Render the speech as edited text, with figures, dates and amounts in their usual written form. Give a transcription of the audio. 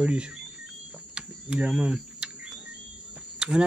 Yeah, man. When